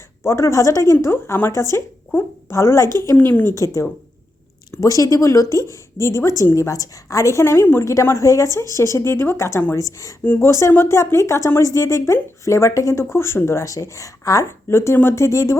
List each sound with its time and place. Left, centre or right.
0.2 s speech: left
1.0 s speech: left
3.5 s a woman's voice: left
10.2 s speech: left